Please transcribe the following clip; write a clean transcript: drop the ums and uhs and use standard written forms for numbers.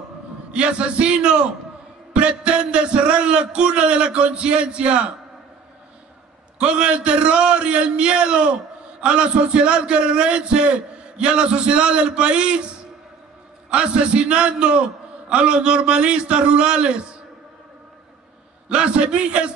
Y asesino pretende cerrar la cuna de la conciencia con el terror y el miedo a la sociedad guerrerense y a la sociedad del país, asesinando a los normalistas rurales. La semilla.